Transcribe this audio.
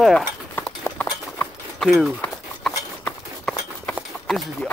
Left to, this is the